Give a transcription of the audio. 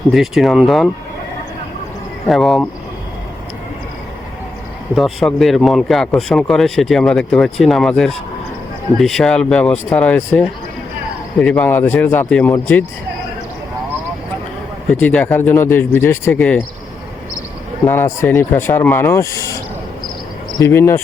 দৃষ্টিনন্দন এবং দর্শকদের মনকে আকর্ষণ করে, সেটি আমরা দেখতে পাচ্ছি। নামাজের বিশাল ব্যবস্থা রয়েছে। এটি বাংলাদেশের জাতীয় মসজিদ। এটি দেখার জন্য দেশ বিদেশ থেকে নানা শ্রেণী পেশার মানুষ বিভিন্ন।